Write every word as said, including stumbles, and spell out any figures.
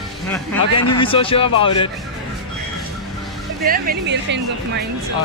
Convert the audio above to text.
How can you be so sure about it? There are many male friends of mine, so.